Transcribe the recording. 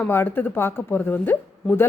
நம்ம அடுத்தது பார்க்க போகிறது வந்து முதல்.